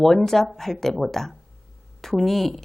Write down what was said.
원잡 할 때보다 돈이